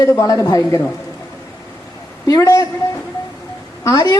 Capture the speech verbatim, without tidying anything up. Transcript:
വളരെ ഭയങ്കരമാണ്. ഇവിടെ ആര്യ.